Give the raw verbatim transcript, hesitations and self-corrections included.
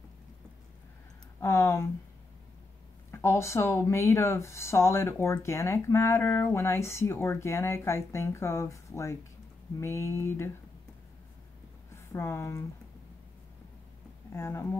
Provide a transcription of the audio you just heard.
Um, also made of solid organic matter. When I see organic, I think of like made from animal.